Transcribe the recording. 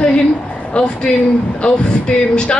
Weiterhin auf dem